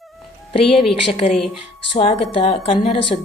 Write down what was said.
ಪ್ರಿಯ ವೀಕ್ಷಕರೇ, ಸ್ವಾಗತ ಕನ್ನಡ ಸುದ್ದಿ.